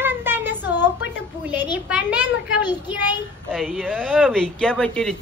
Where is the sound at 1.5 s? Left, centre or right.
Centre.